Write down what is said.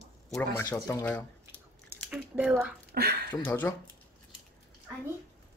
우럭 맛이 어떤가요? 매워. 좀 더 줘? 아니.